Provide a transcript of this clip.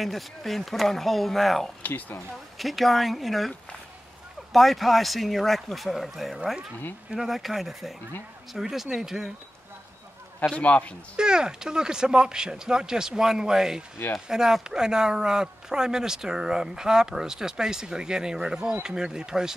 That's been put on hold now. Keystone. Keep going, you know, bypassing your aquifer there, right? You know, that kind of thing. So we just need to have some options. Yeah, to look at some options, not just one way. Yeah. And our Prime Minister Harper is just basically getting rid of all community processing.